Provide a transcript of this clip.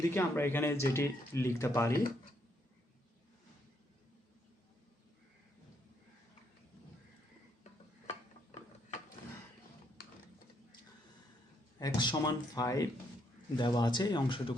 দিকে আমরা এখানে যেটি লিখতে পারি, x সমান 5 দেওয়া আছে, এই অংশটুকু।